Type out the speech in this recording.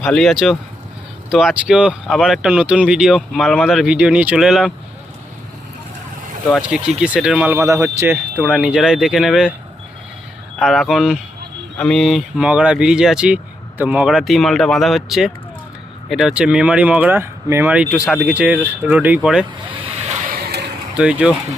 ভালোই আছো। তো আজকেও আবার একটা নতুন ভিডিও, মালমাদার ভিডিও নিয়ে চলে এলাম। তো আজকে কী কী সেটের মালমাদা হচ্ছে তোমরা নিজেরাই দেখে নেবে। আর এখন আমি মগরা ব্রিজে আছি, তো মগরাতেই মালটা বাঁধা হচ্ছে। এটা হচ্ছে মেমারি মগরা, মেমারি টু সাতগেছের রোডেই পড়ে। তো এই যে।